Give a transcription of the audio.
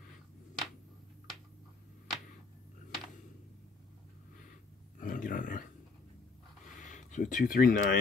Get on there. So 239.